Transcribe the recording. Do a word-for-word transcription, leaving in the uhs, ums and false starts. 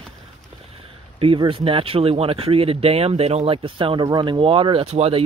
Beavers naturally want to create a dam. They don't like the sound of running water. That's why they